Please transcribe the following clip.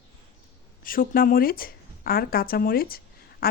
শুকনা মরিচ আর কাঁচামরিচ।